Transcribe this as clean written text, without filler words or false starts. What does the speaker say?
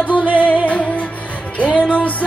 Che non sa.